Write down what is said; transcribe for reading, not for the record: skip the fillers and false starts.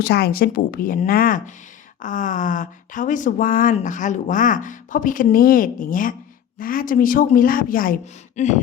ชาอย่างเช่นปู่พญานาค ท้าวเวสสุวรรณนะคะ หรือว่าพ่อพิฆเนศอย่างเงี้ยนะจะมีโชคมีลาภใหญ่